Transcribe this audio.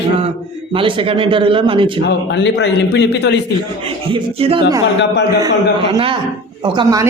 మళ్ళీ సెకండ్ ఇంటర్వ్యూలో మనీ ఇచ్చిన. అన్ని ప్రైజ్ నింపి నింపి తొలిస్తే. ఇచ్చిన. గప్పాలు గప్పాలు గప్పాలు గప్పాలు. అన్న, ఒక మనీ.